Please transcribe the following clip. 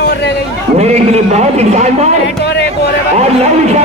मेरे लिए बहुत ही शानदार और लवली।